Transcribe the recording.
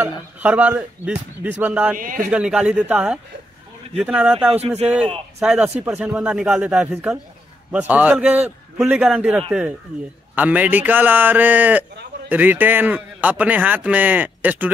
हर बार 20 बंदा फिजिकल निकाल ही देता है, जितना रहता है उसमें से शायद 80% बंदा निकाल देता है फिजिकल। बस फिजिकल के फुल्ली गारंटी रखते हैं ये। अब मेडिकल और रिटेन अपने हाथ में स्टूडेंट।